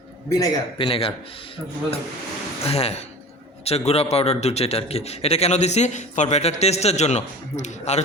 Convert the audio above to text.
Vinegar. Vinegar, হ্যাঁ, হচ্ছে গুঁড়া পাউডার দুধ যেটা আর কি। এটা কেন দিছি? ফর বেটার টেস্টের জন্য। আর।